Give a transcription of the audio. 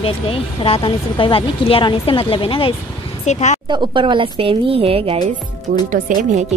बैठ गए। रात आने से कोई बात नहीं, क्लियर होने से मतलब है ना गाइस। से था तो ऊपर वाला सेम ही है गाइस, पुल तो सेम है।